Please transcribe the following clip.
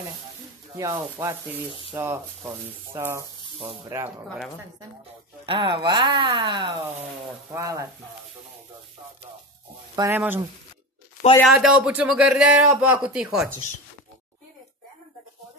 Jao, hvati visoko, visoko, bravo, bravo. A, wow, hvala ti. Pa ne možemo. Pa ja da obučemo garderobu ako ti hoćeš.